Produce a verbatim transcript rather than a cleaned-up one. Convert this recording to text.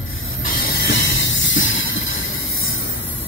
(no speech)